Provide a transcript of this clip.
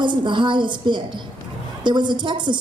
Wasn't the highest bid. There was a Texas